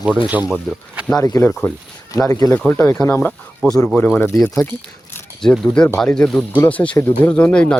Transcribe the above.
Protein সমৃদ্ধ। নারিকেলের খোল, নারিকেলের খোলটাও এখানে আমরা প্রচুর পরিমাণে দিয়ে থাকি। যে দুধের ভারী যে দুধগুলো আছে সেই দুধের জন্য এই।